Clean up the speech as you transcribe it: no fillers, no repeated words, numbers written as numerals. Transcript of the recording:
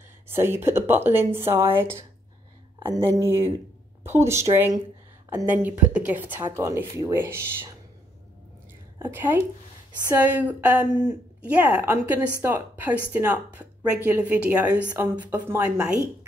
So you put the bottle inside and then you pull the string and then you put the gift tag on if you wish. Okay, so yeah, I'm going to start posting up regular videos of my make.